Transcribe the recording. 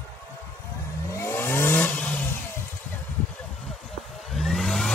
(no speech)